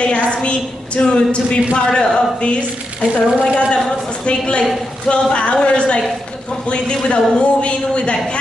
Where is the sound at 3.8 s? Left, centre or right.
Left.